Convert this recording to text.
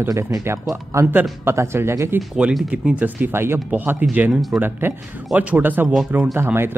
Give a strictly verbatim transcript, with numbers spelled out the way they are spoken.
तो डेफिनेटली आपको अंतर पता चल जाएगा कि क्वालिटी कितनी जस्टिफाई है, बहुत ही जेन्युइन प्रोडक्ट है। और छोटा सा वॉक अराउंड था हमारी तरफ।